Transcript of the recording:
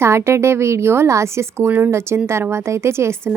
Saturday video last year school నుండి వచ్చిన తర్వాత అయితే చేస్తున్నాను.